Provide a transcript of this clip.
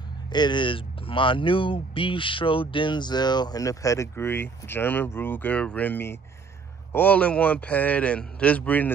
It is my new Bistro Denzel in the pedigree, German Ruger, Remy, all in one pad, and this breeding.